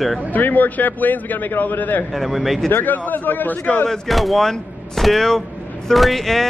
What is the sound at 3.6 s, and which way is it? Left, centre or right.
Speech, left.